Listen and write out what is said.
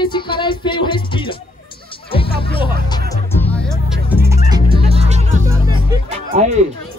Esse cara é feio, respira. Eita porra. Aí.